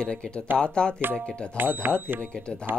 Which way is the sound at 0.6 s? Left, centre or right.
Centre.